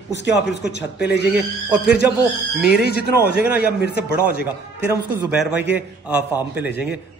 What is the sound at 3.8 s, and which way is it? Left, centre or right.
Speech, left.